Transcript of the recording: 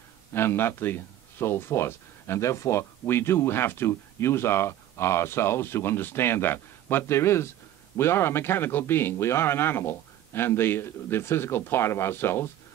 and not the soul force. And therefore, we do have to use ourselves to understand that. But we are a mechanical being, we are an animal, and the physical part of ourselves.